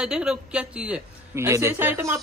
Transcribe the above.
देख रहे हो क्या चीज है, ऐसे ऐसे आइटम।